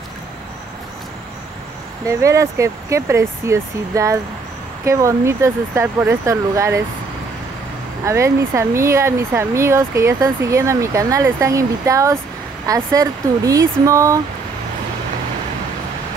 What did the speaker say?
De veras que qué preciosidad, qué bonito es estar por estos lugares. A ver, mis amigas, mis amigos que ya están siguiendo mi canal, están invitados a hacer turismo.